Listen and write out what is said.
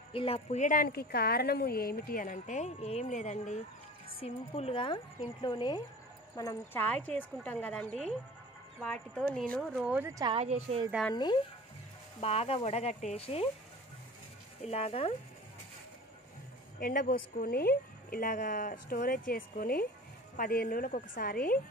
ఇలా పూయడానికి కారణము ఏమిటి అని అంటే ఏం లేదండి, సింపుల్గా ఇంట్లోనే మనం చాయ్ చేసుకుంటాం కదండి, వాటితో నేను రోజు చాయ్ చేసేదాన్ని బాగా వడగట్టేసి ఇలాగా ఎండబోసుకొని ఇలాగా స్టోరేజ్ చేసుకొని 15 రోజులకు ఒకసారి.